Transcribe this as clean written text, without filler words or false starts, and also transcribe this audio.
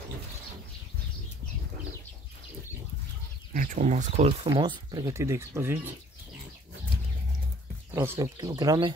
Aici un mascol frumos, pregătit de expoziție. Aproape 8 kg.